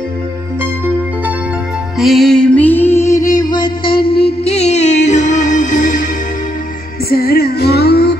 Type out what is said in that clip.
ऐ मेरे वतन के लोगों, जरा।